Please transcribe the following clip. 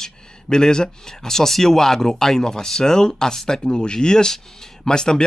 Beleza? Associa o agro à inovação, às tecnologias, mas também